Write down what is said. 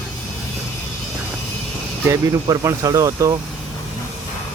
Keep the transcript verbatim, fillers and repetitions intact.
Cabin ઉપર પણ સડો હતો.